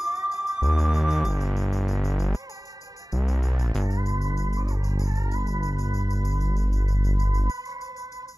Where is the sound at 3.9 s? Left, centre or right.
Right.